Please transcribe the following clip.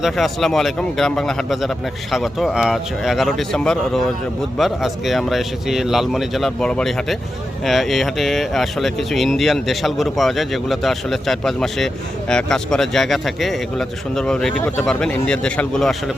দর্শক আসসালামু আলাইকুম, গ্রাম বাংলা হাট বাজার আপনাকে স্বাগত। আজ 11 ডিসেম্বর রোজ বুধবার। আজকে আমরা এসেছি লালমনি জেলার বড়বাড়ি হাটে। এই হাটে আসলে কিছু ইন্ডিয়ান দেশাল গরু পাওয়া যায়, যেগুলোতে আসলে 4-5 মাসে কাজ করার জায়গা থাকে। এগুলোতে সুন্দরভাবে রেডি করতে পারবেন। ইন্ডিয়ান দেশালগুলো আসলে